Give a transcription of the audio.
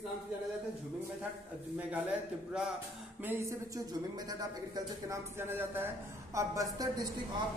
नाम से जाना जाता है? झूमिंग मेथड। मेघालय, त्रिपुरा में इसे बच्चों झूमिंग method of agriculture के नाम से जाना जाता है। और बस्तर डिस्ट्रिक्ट ऑफ